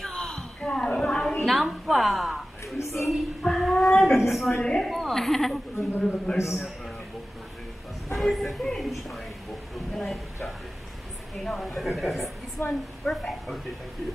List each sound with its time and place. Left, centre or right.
0.1 s a sound: centre
2.8 s a woman's voice: left
3.1 s a sound: centre
4.3 s a woman's voice: centre
4.6 s speech: centre
4.8 s a woman's voice: centre
6.3 s a man's voice: left
8.1 s a woman's voice: centre
12.6 s a woman's voice: left
13.0 s a woman's voice: centre